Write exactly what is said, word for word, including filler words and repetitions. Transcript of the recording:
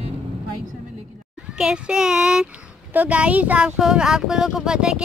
Five से हमें लेके। कैसे हैं? तो गाइस आपको आपको लोग को पता है कि।